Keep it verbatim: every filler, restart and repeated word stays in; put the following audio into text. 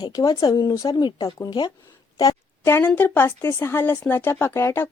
किंवा चवीनुसार मीठ टाकून घ्या. त्या त्यानंतर पाच ते सहा लसणाच्या पाकळ्या टाकून.